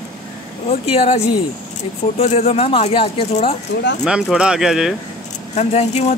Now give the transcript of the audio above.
ओ कियारा जी, एक फोटो दे दो मैम, आगे आके थोड़ा। थोड़ा। मैम थोड़ा आगे आ जाइए। Ma'am thank you.